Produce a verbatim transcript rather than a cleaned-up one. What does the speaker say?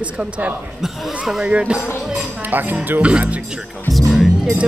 This content. It's not very good. I can do a magic trick on screen. Yeah, do